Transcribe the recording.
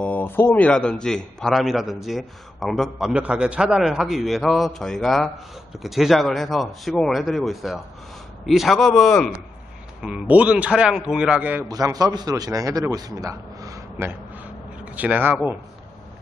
소음이라든지 바람이라든지 완벽하게 차단을 하기 위해서 저희가 이렇게 제작을 해서 시공을 해드리고 있어요. 이 작업은 모든 차량 동일하게 무상 서비스로 진행해드리고 있습니다. 네, 이렇게 진행하고.